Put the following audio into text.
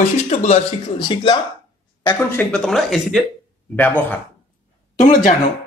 বৈশিষ্ট্যগুলো শিখলাম, এখন শিখবে তোমরা অ্যাসিডের ব্যবহার। তোমরা জানো।